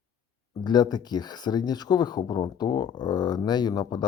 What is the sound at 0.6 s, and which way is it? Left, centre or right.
Speech, centre.